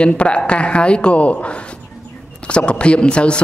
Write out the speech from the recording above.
មានប្រាក់កាសហើយក៏សុខភាពមិនសូវ។